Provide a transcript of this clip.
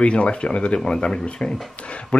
Reason I left it on is I didn't want to damage my screen. But